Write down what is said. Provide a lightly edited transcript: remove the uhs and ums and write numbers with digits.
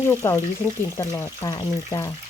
อยู่เกาหลีฉันกินตลอดปลาอันนี้จ้า